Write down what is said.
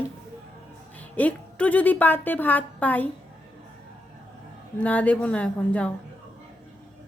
একটু যদি পাতে ভাত পাই। না দেবো না এখন, যাও।